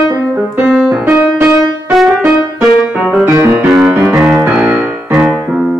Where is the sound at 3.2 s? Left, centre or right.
Right.